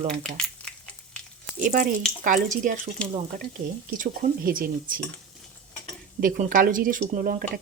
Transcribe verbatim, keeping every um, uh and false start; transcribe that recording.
লঙ্কা। এবার এই কালো জিরে আর শুকনো লঙ্কাটাকে কিছুক্ষণ ভেজে নিচ্ছি। দেখুন, কালো জিরে শুকনো লঙ্কাটা।